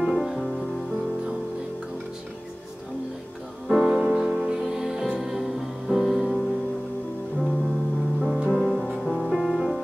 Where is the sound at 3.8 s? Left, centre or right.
Centre.